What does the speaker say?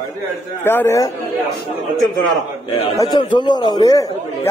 யாரு? அச்சம் சொல்லுவார் அவரு.